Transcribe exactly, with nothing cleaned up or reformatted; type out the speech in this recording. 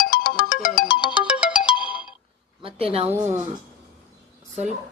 ಮತ್ತು ಮತ್ತು ನಾವು ಸ್ವಲ್ಪ.